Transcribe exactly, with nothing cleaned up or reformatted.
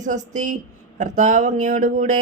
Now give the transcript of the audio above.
സ്വസ്തി, കർത്താവ് അങ്ങയോടുകൂടെ.